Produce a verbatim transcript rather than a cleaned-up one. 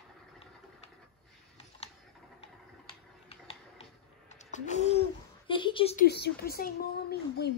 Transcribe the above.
Did he just do Super Saiyan mode on me? Wait.